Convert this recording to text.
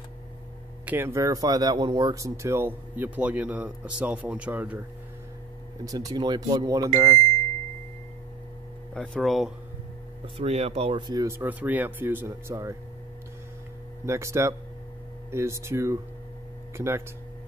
Can't verify that one works until you plug in a cell phone charger. And since you can only plug one in there, I throw a 3 amp hour fuse, or a 3 amp fuse in it, sorry. Next step is to connect.